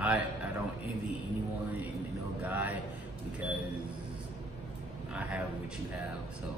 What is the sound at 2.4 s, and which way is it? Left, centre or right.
Speech, centre.